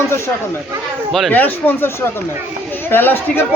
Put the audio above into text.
50 রকমের। বলেন। গ্যাস 50 রকমের, প্লাস্টিকের।